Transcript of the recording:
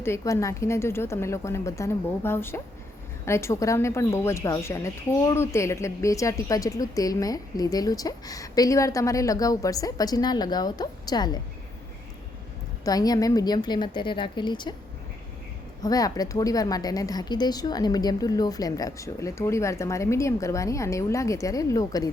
તો એકવાર નાખીને જોજો, તમને લોકોને બધાને બહુ ભાવશે અને છોકરાઓને પણ બહુ જ ભાવશે. અને થોડું તેલ, એટલે 2-4 ટીપા જેટલું તેલ મેં લીધેલું છે. પહેલી વાર તમારે લગાવવું પડશે, પછી ના લગાવો તો ચાલે. તો અહીંયા મેં મીડિયમ ફ્લેમ અત્યારે રાખેલી છે. હવે આપણે થોડી વાર માટે એને ઢાંકી દઈશું અને medium two લો ફ્લેમ રાખશું. એટલે થોડી વાર તમારે મીડિયમ કરવાની અને એવું લાગે ત્યારે લો કરી.